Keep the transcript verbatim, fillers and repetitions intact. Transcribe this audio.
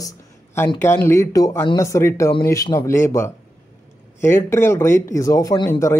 And can lead to unnecessary termination of labor. Atrial rate is often in the